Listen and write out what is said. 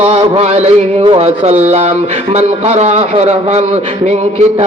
আলাইহি ওয়াসাল্লাম, মান ক্বারা হরফান মিন।